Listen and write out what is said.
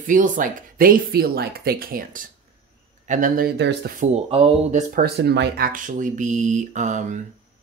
They feel like they can't. And then there's the Fool. Oh, this person might actually be,